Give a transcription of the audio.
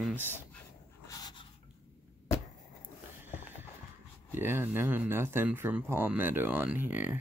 Yeah, no, nothing from Palmetto on here.